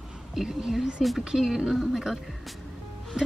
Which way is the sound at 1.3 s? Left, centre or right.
Centre.